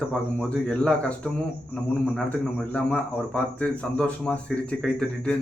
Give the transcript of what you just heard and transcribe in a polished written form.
பார்க்கும்போது எல்லா கஷ்டமும் அந்த 3 மணி நேரத்துக்கு நம்ம இல்லாமல் அவரை பார்த்து சந்தோஷமாக சிரித்து கை தட்டிட்டு.